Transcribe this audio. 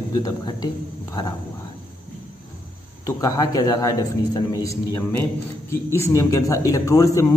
विद्युत अपघट्य भरा हुआ है। तो कहा क्या जा रहा है डेफिनेशन में इस नियम में कि इस नियम के अनुसार इलेक्ट्रोड से